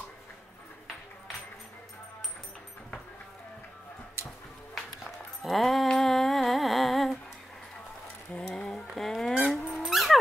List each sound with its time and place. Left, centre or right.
5.0 s music: centre
8.4 s a sound: centre
9.5 s dog: centre